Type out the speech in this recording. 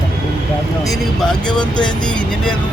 దీనికి భాగ్యవంతులైంది ఇంజనీర్లు.